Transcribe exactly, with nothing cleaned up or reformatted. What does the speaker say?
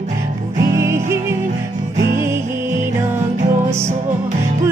Purihin, purihin ang Diyos. Oh,